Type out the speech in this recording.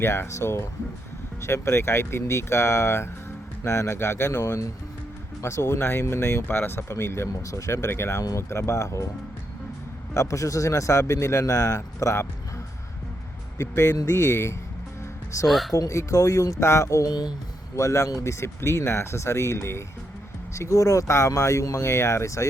So, syempre kahit hindi ka na nagaganon, mas uunahin mo na yung para sa pamilya mo. So, syempre kailangan mo magtrabaho. Tapos yung sa sinasabi nila na trap, depende eh. So, kung ikaw yung taong walang disiplina sa sarili, siguro tama yung mangyayari sa'yo.